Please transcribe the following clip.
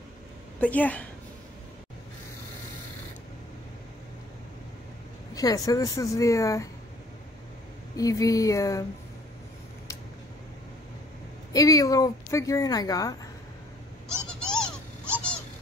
But yeah. Okay, so this is the Eevee little figurine I got.